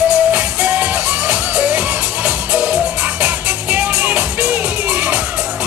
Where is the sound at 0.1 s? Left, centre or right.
Right.